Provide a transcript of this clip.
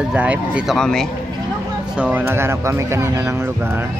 Wildlife, dito kami. So, naghanap kami kanina ng lugar.